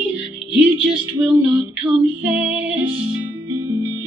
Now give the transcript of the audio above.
You just will not confess.